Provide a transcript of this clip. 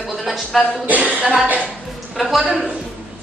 Буде на четверту годину встигати. Приходимо.